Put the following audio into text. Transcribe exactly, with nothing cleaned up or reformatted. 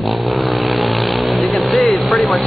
You can see he's pretty much